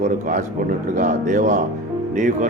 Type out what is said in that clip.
కొరకు ఆశపడినట్లుగా దేవా, నీ.